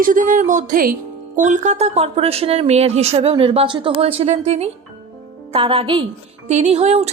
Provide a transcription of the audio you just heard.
কিছুদিনের মধ্যেই কলকাতা কর্পোরেশনের মেয়র হিসেবেও নির্বাচিত হয়েছিলেন তিনি। তার আগেই তিনি হয়ে।